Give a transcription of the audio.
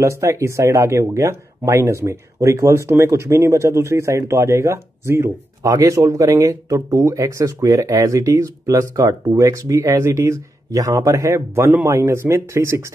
Plus था, इस side आके हो गया माइनस में, और इक्वल्स टू में कुछ भी नहीं बचा दूसरी साइड, तो आ जाएगा 0। आगे सोल्व करेंगे तो 2x square as it is plus का 2x भी as it is, यहां पर है 1 माइनस में 360।